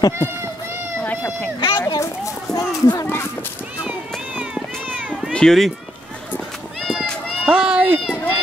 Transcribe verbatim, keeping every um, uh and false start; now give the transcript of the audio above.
I like her pink color. Cutie. Hi.